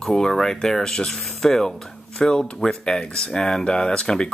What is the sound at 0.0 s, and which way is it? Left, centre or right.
Speech, centre.